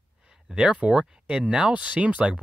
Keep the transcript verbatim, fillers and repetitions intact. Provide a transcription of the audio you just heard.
Therefore, it now seems like